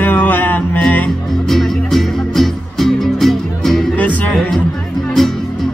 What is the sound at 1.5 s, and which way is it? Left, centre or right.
Music, centre.